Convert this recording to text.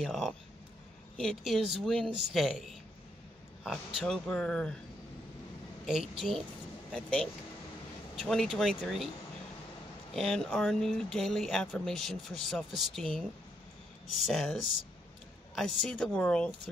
Y'all. It is Wednesday, October 18th, I think, 2023. And our new daily affirmation for self-esteem says, I see the world